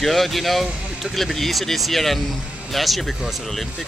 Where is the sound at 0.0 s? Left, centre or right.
Centre.